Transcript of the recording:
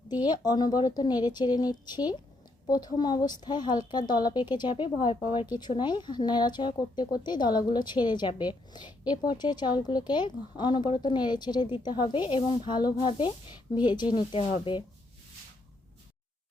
দিয়ে অনবরত নেড়ে চেড়ে নিচ্ছি। প্রথম অবস্থায় হালকা দলা পেকে যাবে, ভয় পাওয়ার কিছু নাই। নাড়াচাড়া করতে করতে দলাগুলো ছেড়ে যাবে। এ পর্যায়ে চাউলগুলোকে অনবরত নেড়ে চেড়ে দিতে হবে এবং ভালোভাবে ভেজে নিতে হবে।